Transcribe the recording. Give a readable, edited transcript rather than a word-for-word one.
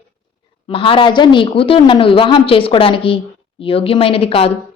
మహారాజా, నీ కూతురు నన్ను వివాహం చేసుకోవడానికి యోగ్యమైనది కాదు.